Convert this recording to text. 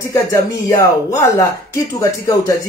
Katika jamii yao wala kitu katika utajiri.